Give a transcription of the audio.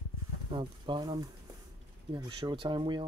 At the bottom, you got a Showtime wheel.